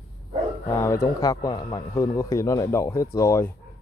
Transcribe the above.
Và cái giống khác mạnh hơn có khi nó lại đậu hết rồi.